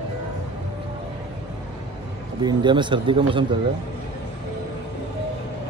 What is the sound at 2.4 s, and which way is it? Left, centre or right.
Speech, centre.